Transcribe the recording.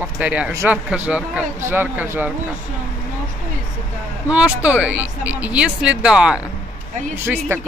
Повторяю, жарко, жарко, жарко, жарко. Ну а что, если да, жизнь такая.